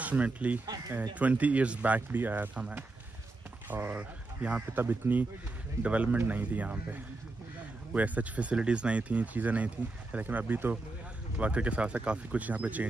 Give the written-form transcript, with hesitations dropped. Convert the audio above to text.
Approximately 20 years back भी आया था मैं, और यहाँ पे तब इतनी डेवलपमेंट नहीं थी, यहाँ पे कोई ऐसा फैसिलिटीज़ नहीं थी, चीज़ें नहीं थी, लेकिन अभी तो वक्त के साथ साथ काफ़ी कुछ यहाँ पे चेंज।